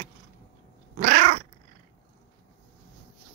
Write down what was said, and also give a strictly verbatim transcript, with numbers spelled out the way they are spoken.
(no speech)